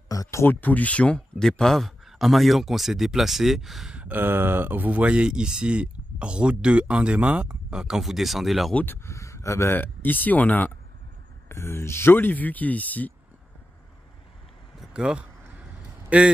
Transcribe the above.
Trop de pollution, d'épaves. À Mayotte, donc on s'est déplacé. Vous voyez ici, route de Andema, quand vous descendez la route. Ici, on a une jolie vue qui est ici. D'accord. Et